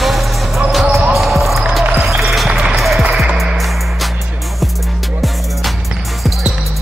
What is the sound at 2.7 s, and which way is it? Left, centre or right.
Music, centre.